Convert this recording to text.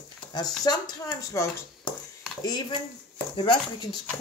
Now sometimes, folks, even the recipe can